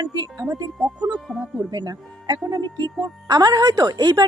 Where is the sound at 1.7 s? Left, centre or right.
Right.